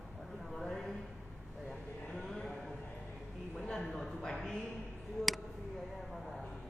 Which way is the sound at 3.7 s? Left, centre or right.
Centre.